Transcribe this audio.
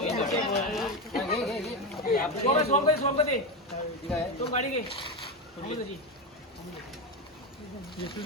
सोम कधी, सोम कधी, सोम गाडी घे.